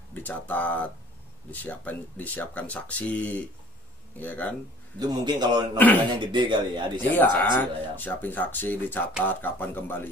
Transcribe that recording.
Dicatat, disiapkan saksi, ya kan? Itu mungkin kalau nominalnya gede kali ya, disiapin saksi lah ya. Siapin saksi, dicatat kapan kembali.